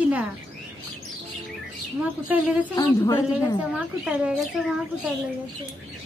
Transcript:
না মা কোথায় লেগেছে, মা কোথায় লেগেছে, মা কোথায় লেগেছে, মা কোথায় লেগেছে।